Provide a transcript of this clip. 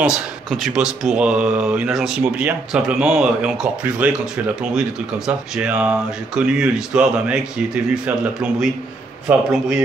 Quand tu bosses pour une agence immobilière, tout simplement, et encore plus vrai quand tu fais de la plomberie, des trucs comme ça. J'ai connu l'histoire d'un mec qui était venu faire de la plomberie, enfin plomberie.